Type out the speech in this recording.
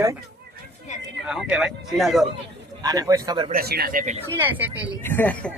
આ શું કહેવાય? સીણા. આને કોઈ ખબર પડે સીણા છે પેલી. સીણા છે પેલી.